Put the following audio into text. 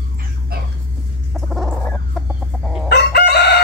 (no speech)